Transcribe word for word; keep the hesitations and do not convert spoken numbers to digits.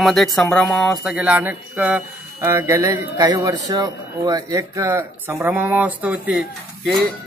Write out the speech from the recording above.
मध्ये एक संभ्रमावस्था गेल्या अनेक अ, गेले काही वर्ष व एक अ, संभ्रमावस्था होती की.